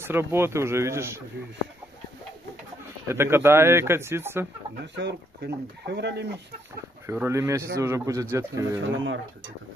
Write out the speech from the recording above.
С работы уже, видишь? Это когда ей катиться? Ну, все в феврале месяце. В феврале месяце уже будет детки. Начало марта где-то.